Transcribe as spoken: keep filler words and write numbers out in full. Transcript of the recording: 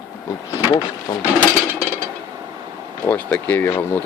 Ну, що ж там? Ось такий його внутрішній.